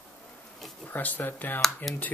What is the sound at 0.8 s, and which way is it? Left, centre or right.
Speech, left.